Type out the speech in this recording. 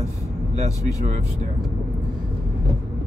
Less reserves there.